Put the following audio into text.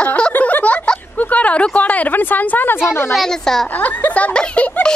कुकरहरू कडाइहरू पनि सानो सानो छन् होला। सानो छ सबै।